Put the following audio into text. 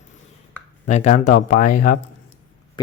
รายการต่อไปครับ